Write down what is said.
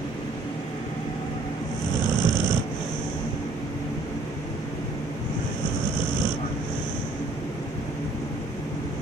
(no speech)